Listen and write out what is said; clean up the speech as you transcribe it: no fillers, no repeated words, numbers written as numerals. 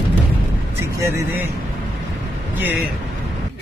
To get it in. Yeah.